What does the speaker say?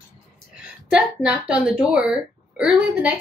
Death knocked on the door early the next